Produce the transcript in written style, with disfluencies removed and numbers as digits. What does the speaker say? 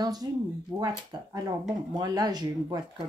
Dans une boîte. Alors bon, moi là, j'ai une boîte comme